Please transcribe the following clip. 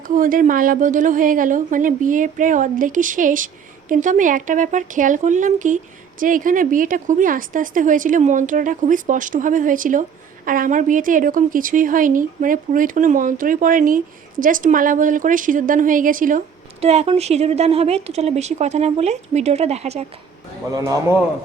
দেখো ওদের মালা বদলও হয়ে গেল, মানে বিয়ে প্রায় অর্ধেকই শেষ। কিন্তু আমি একটা ব্যাপার খেয়াল করলাম কি, যে এখানে বিয়েটা খুবই আস্তে আস্তে হয়েছিল, মন্ত্রটা খুবই স্পষ্টভাবে হয়েছিল। আর আমার বিয়েতে এরকম কিছুই হয়নি, মানে পুরোহিত কোনো মন্ত্রই পড়েনি, জাস্ট মালা বদল করে সিঁদুরদান হয়ে গেছিলো। তো এখন সিঁদুরদান হবে, তো চলো বেশি কথা না বলে ভিডিওটা দেখা যাক। বলো নম।